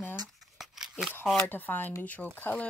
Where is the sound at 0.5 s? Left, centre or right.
Centre.